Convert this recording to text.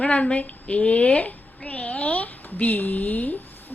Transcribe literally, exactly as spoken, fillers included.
म्हण अन्मय, A B.